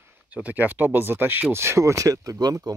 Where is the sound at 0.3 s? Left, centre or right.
Right.